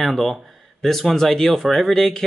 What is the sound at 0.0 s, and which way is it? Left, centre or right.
Speech, centre.